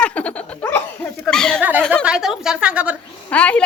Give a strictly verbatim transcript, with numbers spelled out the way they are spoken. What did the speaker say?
Chicken गुन्हा झाला ह्याचा काय तर उपचार सांगा बरं. हा हिला.